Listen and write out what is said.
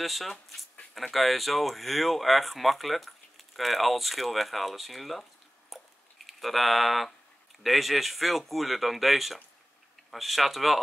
Tussen. En dan kan je zo heel erg gemakkelijk kan je al het schil weghalen. Zien jullie dat? Tadaa! Deze is veel cooler dan deze. Maar ze zaten wel